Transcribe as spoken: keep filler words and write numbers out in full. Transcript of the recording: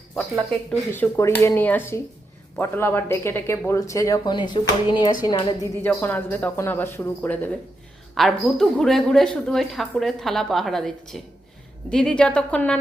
পটলাকে একটু হিসু করিয়ে নিয়ে আসি। পটলা আবার ডেকে ডেকে বলছে যখন হিসু করিয়ে নিয়ে আসি, নাহলে দিদি যখন আসবে তখন আবার শুরু করে দেবে। আর ভূতু ঘুরে ঘুরে শুধু ওই ঠাকুরের থালা পাহারা দিচ্ছে। দিদি যতক্ষণ না।